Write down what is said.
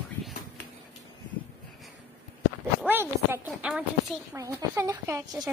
But wait a second, I want to take my friend of characters.